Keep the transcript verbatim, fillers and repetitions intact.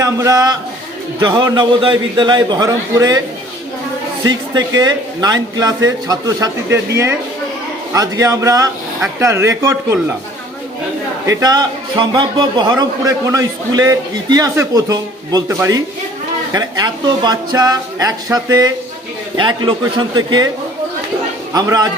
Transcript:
আমরা জওহর নবোদয় বিদ্যালয় বহরমপুরে সিক্স থেকে নাইন ক্লাসের ছাত্রছাত্রীদের নিয়ে আজকে আমরা একটা রেকর্ড করলাম। এটা সম্ভাব্য বহরমপুরে কোনো স্কুলের ইতিহাসে প্রথম বলতে পারি, কারণ এত বাচ্চা একসাথে এক লোকেশন থেকে আমরা আজ।